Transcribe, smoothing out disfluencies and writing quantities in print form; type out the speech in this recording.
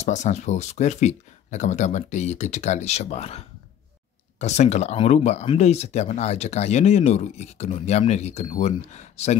150 square feet na ka bynta ban tei ïa ka jaka leit shabar. Ka seng ka la ong ruh ba ym dei satia ban ai jaka ïano ïano ruh ïa ki kynhun niam ne ki kynhun seng.